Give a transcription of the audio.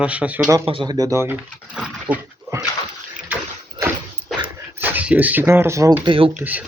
Ще сюди позаглядаю. Оп. Стіна розвалилась.